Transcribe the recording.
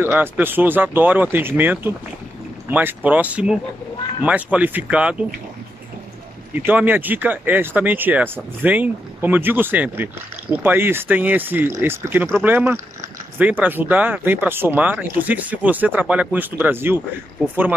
As pessoas adoram o atendimento mais próximo, mais qualificado. Então a minha dica é justamente essa. Vem, como eu digo sempre, o país tem esse pequeno problema, vem para ajudar, vem para somar. Inclusive, se você trabalha com isso no Brasil, com formação.